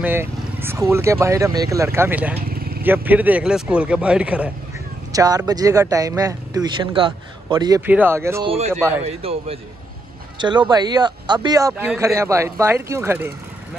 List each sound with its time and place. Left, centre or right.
0.0 s speech: centre
2.3 s vehicle: right
2.8 s speech: centre